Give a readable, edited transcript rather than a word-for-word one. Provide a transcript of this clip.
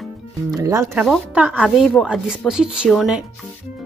L'altra volta avevo a disposizione.